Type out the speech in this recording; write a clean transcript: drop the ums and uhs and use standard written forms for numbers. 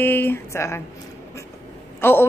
Oo.